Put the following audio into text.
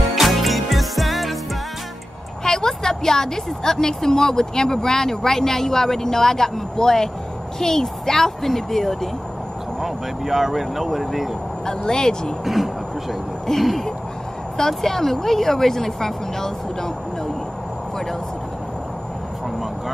I keep you satisfied. Hey, what's up, y'all? This is Up Next and More with Amber Brown, and right now you already know I got my boy King South in the building. Come on, baby. You already know what it is. A legend. I appreciate that. So tell me, where you originally from those who don't know you? For those who don't know you. From Montgomery.